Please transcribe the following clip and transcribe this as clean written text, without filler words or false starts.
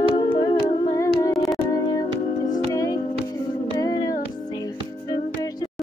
For all my life, I have to say, but I'll say the first.